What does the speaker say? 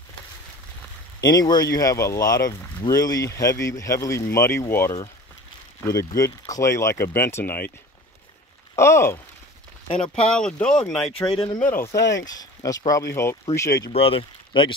Anywhere you have a lot of really heavily muddy water with a good clay like a bentonite. Oh, and a pile of dog nitrate in the middle. Thanks. That's probably Hulk. Appreciate you, brother. Thank you.